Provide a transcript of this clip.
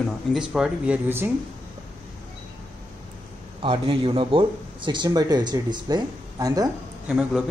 In this project we are using Arduino Uno board, 16x2 LCD display and the hemoglobin.